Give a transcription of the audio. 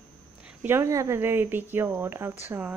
We don't have a very big yard outside.